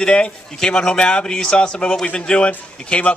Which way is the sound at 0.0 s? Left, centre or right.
Centre.